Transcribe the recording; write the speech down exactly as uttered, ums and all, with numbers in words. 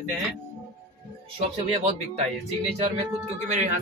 हैं शॉप से भैया बहुत बिकता है ये सिग्नेचर में खुद, क्योंकि मेरे यहाँ।